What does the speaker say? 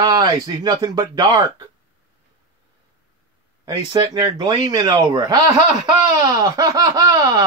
Eyes. He's nothing but dark. And he's sitting there gleaming over. Ha ha ha! Ha ha ha!